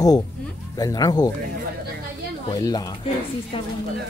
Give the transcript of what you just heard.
El naranjo. Huela. Pero sí está bonito.